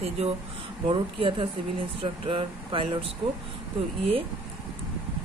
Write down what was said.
जो बोरोड किया था civil instructor pilots को, तो ये।